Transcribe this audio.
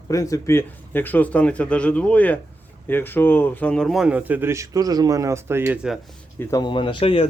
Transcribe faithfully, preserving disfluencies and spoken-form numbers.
В принципі, якщо останеться навіть двоє, якщо все нормально, цей дрищик теж ж у мене остається. І там у мене ще є.